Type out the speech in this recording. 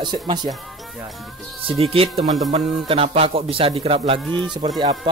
Mas ya? Ya, sedikit. Sedikit teman-teman, kenapa kok bisa dikerap lagi, seperti apa.